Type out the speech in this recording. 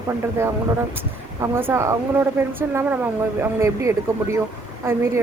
பண்ணுறது? அவங்களோட பெர்மிஷன் இல்லாமல் நம்ம அவங்கள எப்படி எடுக்க முடியும்? அதுமாரி.